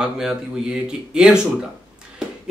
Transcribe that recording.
में आती है वो ये है कि एयर सुविधा।